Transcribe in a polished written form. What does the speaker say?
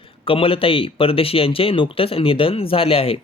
कमलताई परदेशी यांचे नुकतंच निधन झाले आहे.